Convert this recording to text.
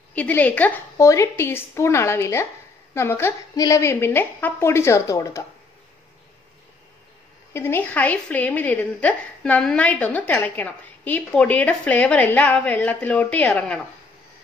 ഇതിലേക്ക് 1 ടീസ്പൂൺ അളവിൽ നമുക്ക് നിലവേമ്പിന്റെ ആ പൊടി ചേർത്ത് കൊടുക്കാം. ഇതിനെ ഹൈ ഫ്ലെയിമിലിരുന്നിട്ട് നന്നായിട്ടൊന്ന് തിളയ്ക്കണം. ഈ പൊടിയുടെ ഫ്ലേവർ എല്ലാം ആ വെള്ളത്തിലോട്ട് ഇറങ്ങണം.